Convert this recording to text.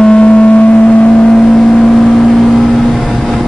(no speech)